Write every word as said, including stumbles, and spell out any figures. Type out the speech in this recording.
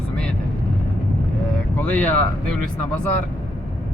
Розумієте? Е, Коли я дивлюсь на базар,